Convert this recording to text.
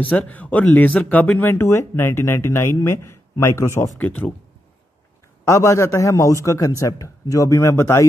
और लेजर कब इन्वेंट हुए? 1999 में माइक्रोसॉफ्ट के थ्रू। अब आ जाता है माउस का कंसेप्ट, जो अभी मैं बता ही।